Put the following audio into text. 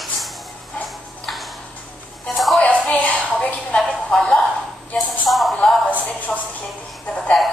Ja, tako, jaz bi obe ekipi najprej pohvalila. Jaz sem sama bila v srednješolskih letih debaterka.